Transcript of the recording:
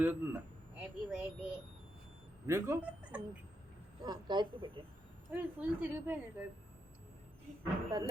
చేస్తుందా? Happy birthday. నీకు? గాయత్రి పెట్టండి. ఫుల్ తిరిగిపోయింది.